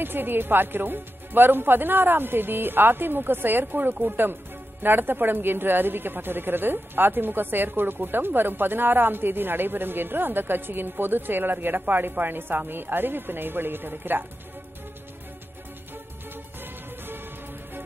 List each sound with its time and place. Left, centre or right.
0.0 s a woman's voice: right